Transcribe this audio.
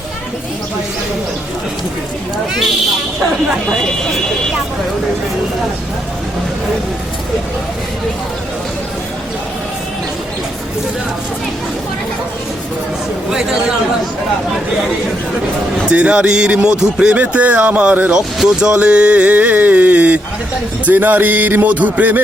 যে নারীর মধু প্রেমেতে আমার রক্ত জলে, যে নারীর মধু প্রেমে।